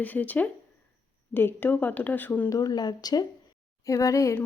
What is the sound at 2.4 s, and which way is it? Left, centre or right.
Speech, left.